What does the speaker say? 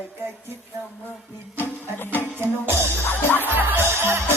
ใกล้ชิดเราเมืองพิจิตรอดีตชนวัน